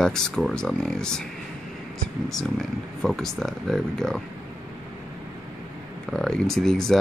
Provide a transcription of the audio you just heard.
Exact scores on these. So we can zoom in, focus that. There we go. All right, you can see the exact.